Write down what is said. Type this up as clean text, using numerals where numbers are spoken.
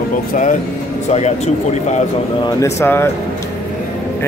On both sides. So I got two 45s on this side.